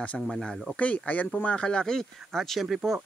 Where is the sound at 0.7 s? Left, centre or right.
Left.